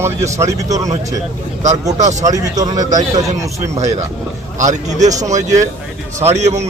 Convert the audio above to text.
আমাদের যে শাড়ি বিতরণ হচ্ছে তার গোটা শাড়ি বিতরণের দায়িত্ব আছেন মুসলিম ভাইয়েরা। আর ঈদের সময় যে শাড়ি এবং